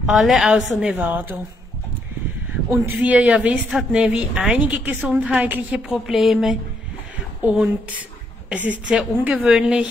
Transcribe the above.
Alle außer Nevado. Und wie ihr ja wisst, hat Nevi einige gesundheitliche Probleme und es ist sehr ungewöhnlich.